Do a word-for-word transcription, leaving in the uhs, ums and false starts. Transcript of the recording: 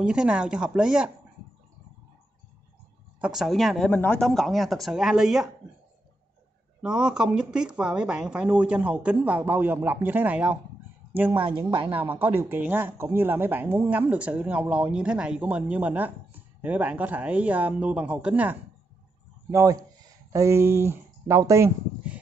Như thế nào cho hợp lý á. Thật sự nha, để mình nói tóm gọn nha, thật sự Ali á nó không nhất thiết và mấy bạn phải nuôi trên hồ kính và bao gồm lọc như thế này đâu. Nhưng mà những bạn nào mà có điều kiện á, cũng như là mấy bạn muốn ngắm được sự ngầu lòi như thế này của mình như mình á, thì mấy bạn có thể uh, nuôi bằng hồ kính ha. Rồi thì đầu tiên.